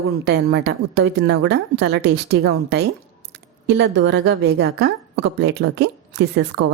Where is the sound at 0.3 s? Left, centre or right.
Right.